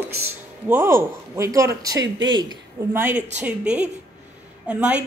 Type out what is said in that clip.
Whoa, we got it too big. We made it too big. And maybe